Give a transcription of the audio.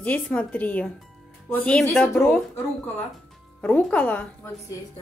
Здесь смотри. Вот 7 добро. Вот руккола. Руккола? Вот здесь, да.